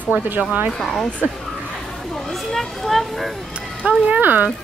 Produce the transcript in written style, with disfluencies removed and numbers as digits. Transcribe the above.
4th of July falls. Well, isn't that clever? Oh, yeah.